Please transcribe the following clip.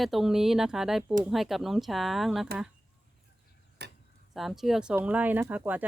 ตรงนี้นะคะ ได้ปลูกให้กับน้องช้างนะคะ สามเชือก2 ไร่นะคะ กว่าจะ